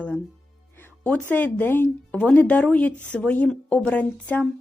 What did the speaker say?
У цей день вони дарують своїм обранцям.